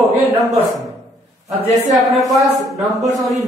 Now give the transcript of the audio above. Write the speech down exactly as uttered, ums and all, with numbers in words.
हो गए नंबर्स में। अब जैसे अपने पास नंबर्स और।